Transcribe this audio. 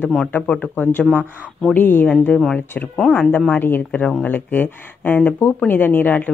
மொட்டை போட்டு கொஞ்சமாக முடி வந்து முளைச்சிருக்கும், அந்த மாதிரி இருக்கிறவங்களுக்கு, இந்த பூப்புனித நீராட்டு.